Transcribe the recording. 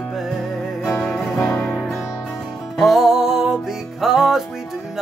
bear. All because we do